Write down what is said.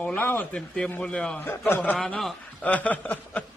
ลาวเต็มๆ หมดแล้ว 95 เนาะ